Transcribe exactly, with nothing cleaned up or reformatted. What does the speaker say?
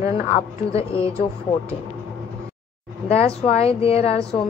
up to the age of fourteen. That's why there are so